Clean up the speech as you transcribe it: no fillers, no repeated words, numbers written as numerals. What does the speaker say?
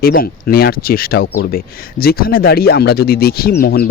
এবং নেয়ার চেষ্টাও করবে। যেখানে দাঁড়িয়ে আমরা যদি দেখি মোহনবাগান।